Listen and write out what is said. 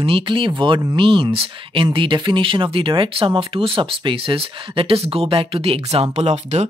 Uniquely word means in the definition of the direct sum of two subspaces, let us go back to the example of the